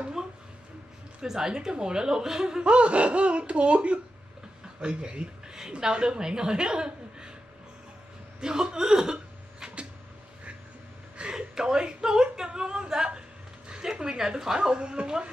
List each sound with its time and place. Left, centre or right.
0.2 s a sound: centre
1.2 s a woman's voice: centre
8.4 s chuckle: centre
11.1 s whimper: centre
13.7 s speech: centre